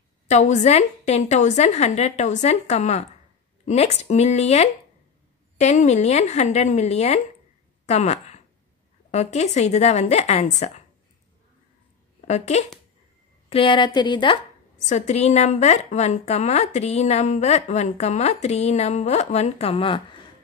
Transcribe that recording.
Thousand, 10,000, 100,000, comma. Next million, 10 million, 100 million, comma. Okay, so இதுதான் வந்து answer. Okay, கிளியராக தெரியுதா? So 3 number 1 comma, 3 number 1 comma, 3 number 1 comma.